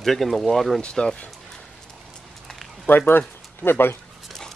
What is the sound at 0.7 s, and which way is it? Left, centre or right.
Speech, centre.